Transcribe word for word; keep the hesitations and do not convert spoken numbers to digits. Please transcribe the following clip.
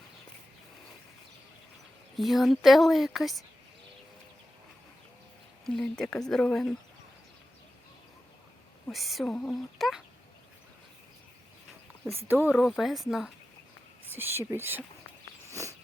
Гігантела якась. Гляньте, яка здоровенна. Ось, о, та. Здоровезна. Це ще більше.